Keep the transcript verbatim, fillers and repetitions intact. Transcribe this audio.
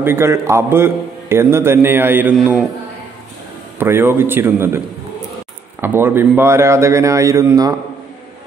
അറബികൾ അബ് എന്ന് തന്നെയായിരുന്നു പ്രയോഗിച്ചിരുന്നത്. അപ്പോൾ ബിംബാരാധകനായിരുന്ന